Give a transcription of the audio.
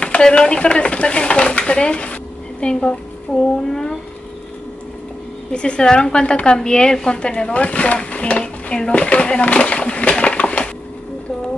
Esta es la única receta que encontré. Tengo uno. Y si se dieron cuenta, cambié el contenedor porque el otro era muy chiquitito. Dos.